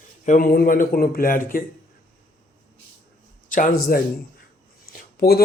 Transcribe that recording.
এবং মোহনবাগানের কোনো প্লেয়ারকে চান্স দেয়নি।